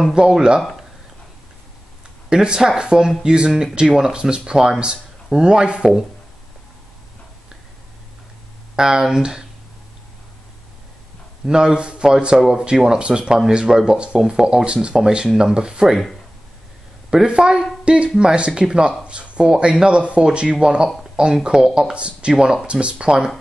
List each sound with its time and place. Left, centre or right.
0.2 s speech: right
2.2 s speech: right
5.8 s speech: centre
8.7 s speech: centre
11.4 s speech: centre
13.2 s speech: centre
13.5 s speech: centre
17.3 s speech: right
19.5 s speech: centre
20.6 s speech: centre
21.9 s speech: right
22.3 s speech: centre
22.7 s speech: right